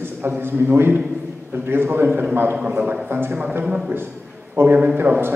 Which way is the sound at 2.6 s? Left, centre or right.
Right.